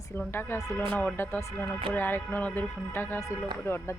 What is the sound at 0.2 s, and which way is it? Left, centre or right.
Speech, left.